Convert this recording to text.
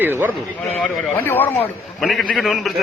வண்டி ஓரமாடு. நிக்கட்டு, நிக்கட்டு, ஒன்றும் பிரச்சனை.